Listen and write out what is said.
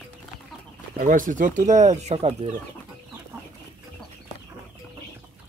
Agora esse outro tudo é de chocadeira.